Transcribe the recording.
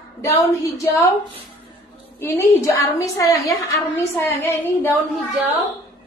Daun hijau. Ini hijau army sayang ya, army sayang ya, ini daun hijau.